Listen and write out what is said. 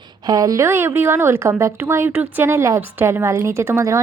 Hello everyone, welcome back to my YouTube channel lifestyle মালিনীতে তোমাদের।